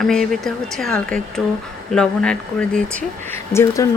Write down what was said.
আমি এর ভিতরে হচ্ছে হালকা একটু লবণ অ্যাড করে দিয়েছি, যেহেতু।